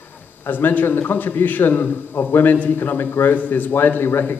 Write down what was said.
As mentioned, the contribution of women to economic growth is widely recognized.